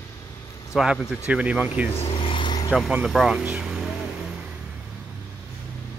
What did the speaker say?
So what happens if too many monkeys jump on the branch?